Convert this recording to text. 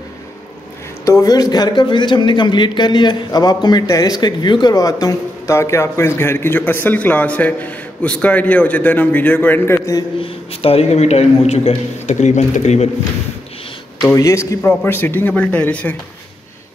तो व्यूअर्स, घर का विज़िट हमने कंप्लीट कर लिया है। अब आपको मैं टेरेस का एक व्यू करवाता हूँ ताकि आपको इस घर की जो असल क्लास है उसका आइडिया हो जाए। Then हम वीडियो को एंड करते हैं। इफ्तारी का भी टाइम हो चुका है तकरीबन तकरीबन। तो ये इसकी प्रॉपर सिटिंगेबल टेरेस है।